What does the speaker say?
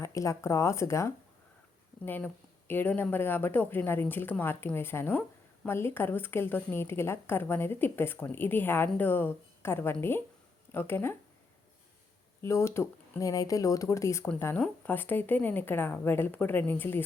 ఇలా క్రాస్గా నేను 7వ నెంబర్ కాబట్టి 1.5 ఇంచులకి మార్కింగ్ వేశాను. మళ్ళీ కర్వ్ స్కేల్ తోటి నీట్గా ఇలా కర్వ్ అనేది తిప్పేసుకోండి. ఇది హ్యాండ్ కర్వ్ అండి, ఓకేనా. లోతు నేనైతే లోతు కూడా తీసుకుంటాను. ఫస్ట్ అయితే నేను ఇక్కడ వెడల్పు కూడా 2 ఇంచులు.